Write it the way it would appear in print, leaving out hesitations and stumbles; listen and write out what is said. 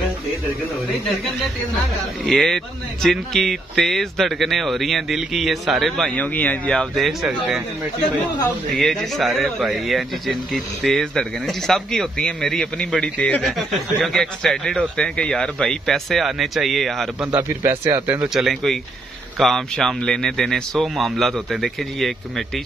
ये जिनकी तेज धड़कनें हो रही हैं दिल की, ये सारे भाइयों की हैं जी, आप देख सकते हैं। ये जी सारे भाई हैं जी जिनकी तेज धड़कनें जी, सबकी होती हैं, मेरी अपनी बड़ी तेज है, क्योंकि एक्साइटेड होते हैं कि यार भाई पैसे आने चाहिए, हर बंदा फिर पैसे आते हैं तो चलें कोई काम शाम लेने देने सौ मामला होते हैं। देखें जी ये एक कमेटी।